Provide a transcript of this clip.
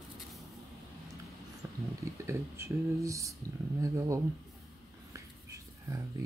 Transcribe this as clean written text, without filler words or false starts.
From the edges, the middle, should have